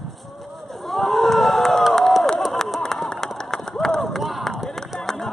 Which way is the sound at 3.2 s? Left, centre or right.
Centre.